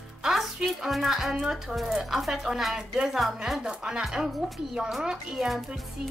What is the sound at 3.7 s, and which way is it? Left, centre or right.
A woman's voice, centre.